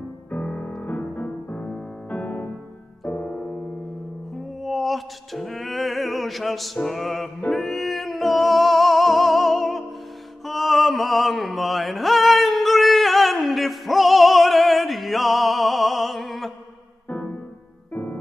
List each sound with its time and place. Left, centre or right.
0.3 s music: centre
3.1 s piano: centre
4.4 s music: centre
17.9 s piano: left